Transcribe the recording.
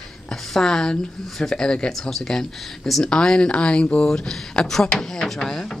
A fan for if it ever gets hot again. There's an iron and ironing board, a proper hairdryer.